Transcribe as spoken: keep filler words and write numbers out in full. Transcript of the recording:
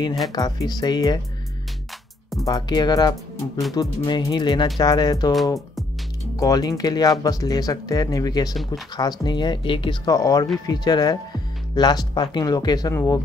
है, काफ़ी सही है। बाकी अगर आप ब्लूटूथ में ही लेना चाह रहे हैं तो कॉलिंग के लिए आप बस ले सकते हैं, नेविगेशन कुछ खास नहीं है। एक इसका और भी फीचर है last parking location, वो।